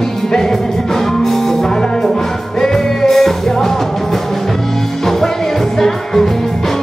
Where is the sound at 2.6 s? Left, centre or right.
Centre.